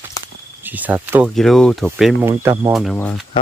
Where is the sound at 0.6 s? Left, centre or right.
Centre.